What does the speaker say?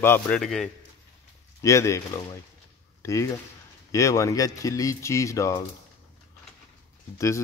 Bread गए, ये देख लो भाई, ठीक है। ये बन गया chilli cheese dog. This.